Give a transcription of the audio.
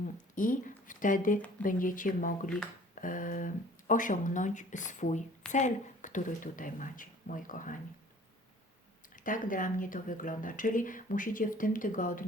I wtedy będziecie mogli osiągnąć swój cel, który tutaj macie, moi kochani. Tak dla mnie to wygląda, czyli musicie w tym tygodniu.